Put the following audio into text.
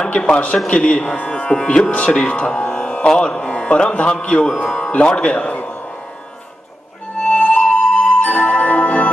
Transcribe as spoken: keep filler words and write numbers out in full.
के पार्षद के लिए उपयुक्त शरीर था और परम धाम की ओर लौट गया।